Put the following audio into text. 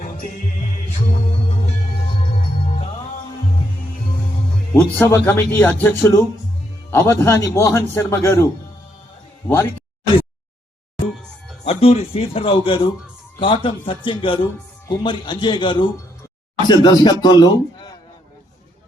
ఉత్సవ కమిటీ అధ్యక్షులు అవధాని మోహన్ శర్మ గారు, వారి అడ్డూరి శ్రీధర్రావు గారు, కాటం సత్యం గారు, కుమ్మరి అంజయ్య గారు దర్శకత్వంలో.